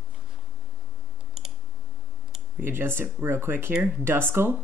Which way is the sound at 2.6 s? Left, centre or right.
Right.